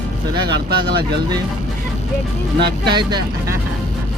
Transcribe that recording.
ಸರಿಯಾಗಿ ಅರ್ಥ ಆಗಲ್ಲ, ಜಲ್ದಿ ನಗ್ತಾ ಐತೆ.